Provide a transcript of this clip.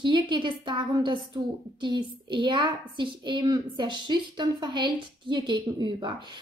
Hier geht es darum, dass er sich eben sehr schüchtern verhält dir gegenüber.